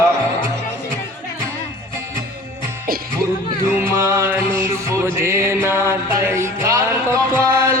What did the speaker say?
বুদ্ধু মানুষ বোঝে না তাই তার কপাল।